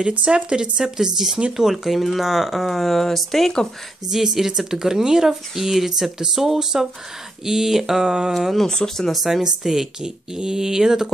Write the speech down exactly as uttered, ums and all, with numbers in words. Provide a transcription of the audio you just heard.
Рецепты. Рецепты здесь не только именно э, стейков, здесь и рецепты гарниров, и рецепты соусов, и, э, ну, собственно, сами стейки. И это такой